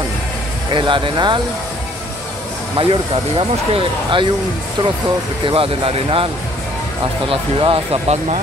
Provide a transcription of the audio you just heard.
El Arenal, Mallorca. Digamos que hay un trozo que va del Arenal hasta la ciudad, hasta Palma.